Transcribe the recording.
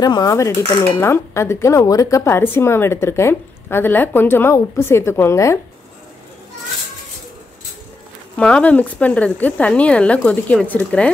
மாவை ரெடி பண்ணிடலாம். அதுக்கு நான் 1 கப் அரிசி மாவு எடுத்திருக்கேன். அதில் கொஞ்சமாக உப்பு சேர்த்துக்கோங்க. மாவை மிக்ஸ் பண்ணுறதுக்கு தண்ணியை நல்லா கொதிக்க வச்சுருக்கிறேன்.